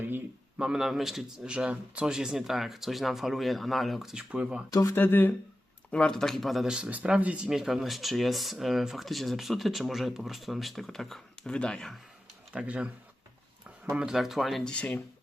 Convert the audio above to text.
I mamy na myśli, że coś jest nie tak, coś nam faluje, analog, coś pływa, to wtedy warto taki pada też sobie sprawdzić i mieć pewność, czy jest faktycznie zepsuty, czy może po prostu nam się tego tak wydaje. Także mamy tutaj aktualnie dzisiaj.